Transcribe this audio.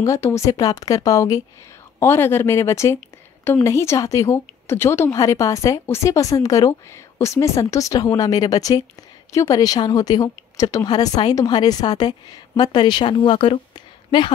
तुम उसे प्राप्त कर पाओगे। और अगर मेरे बच्चे तुम नहीं चाहते हो तो जो तुम्हारे पास है उसे पसंद करो, उसमें संतुष्ट रहो ना मेरे बच्चे। क्यों परेशान होते हो जब तुम्हारा साईं तुम्हारे साथ है, मत परेशान हुआ करो। मैं।